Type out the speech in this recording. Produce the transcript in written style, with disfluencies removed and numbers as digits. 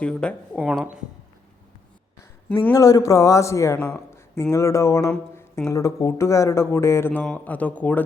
ഓണം. നിങ്ങളൊരു പ്രവാസിയാണോ? നിങ്ങളുടെ ഓണം നിങ്ങളുടെ കൂട്ടുകാരുടെ കൂടെയായിരുന്നോ അതോ കൂടെ?